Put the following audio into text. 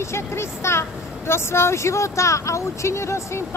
Ježíše Krista do svého života a učinit ho svým.